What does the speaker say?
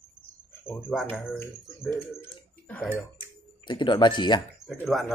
Ủa, đoạn là đây rồi. Thế cái đoạn ba chỉ à? Cái đoạn.